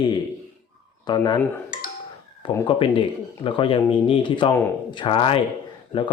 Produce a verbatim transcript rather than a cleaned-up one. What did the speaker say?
ตอนนั้น ผมก็เป็นเด็กแล้วก็ยังมีหนี้ที่ต้องใช้แล้วก็